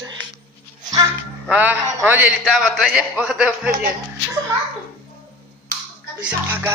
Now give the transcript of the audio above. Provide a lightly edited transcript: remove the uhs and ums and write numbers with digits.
Ah, onde ele tava? Atrás da porta, rapaziada. Luz apagada.